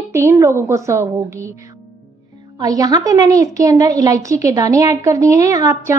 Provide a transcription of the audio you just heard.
3 लोगों को सर्व होगी। और यहाँ पे मैंने इसके अंदर इलायची के दाने ऐड कर दिए हैं। आप चाहें।